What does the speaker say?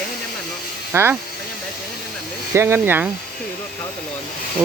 เงินยามนั้นเนาะ ฮะ ไปยามใดเสียเงินยามนั้นเลย เสียเงินหยัง ซื้อรถเขาตลอดเนาะ โอ